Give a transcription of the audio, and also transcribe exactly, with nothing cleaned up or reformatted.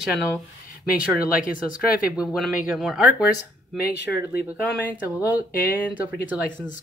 Channel. Make sure to like and subscribe if we want to make it more ArcWars. Make sure to leave a comment down below and don't forget to like and subscribe.